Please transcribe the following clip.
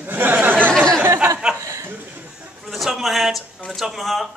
From the top of my head and the top of my heart,